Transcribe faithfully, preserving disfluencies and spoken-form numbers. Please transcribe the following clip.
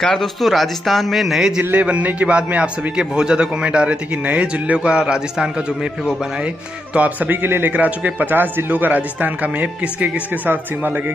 नमस्कार दोस्तों, राजस्थान में नए जिले बनने के बाद में आप सभी के बहुत ज़्यादा कमेंट आ रहे थे कि नए जिलों का राजस्थान का जो मैप है वो बनाए, तो आप सभी के लिए लेकर आ चुके पचास जिलों का राजस्थान का मैप, किसके किसके साथ सीमा लगेगी।